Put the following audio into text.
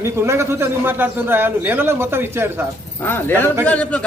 మీకు ఉన్నాక చూస్తే ఎందుకు మాట్లాడుతున్నారా? నువ్వు లేని మొత్తం ఇచ్చాడు సార్. లేని.